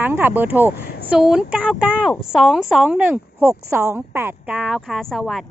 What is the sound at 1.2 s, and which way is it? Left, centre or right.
Speech, centre.